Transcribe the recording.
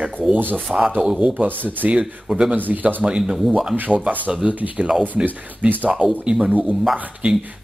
Große Vater Europas zählt. Und wenn man sich das mal in Ruhe anschaut, was da wirklich gelaufen ist, wie es da auch immer nur um Macht ging.